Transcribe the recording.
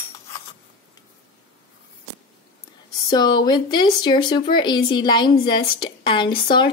So with this, your super easy lime zest and salt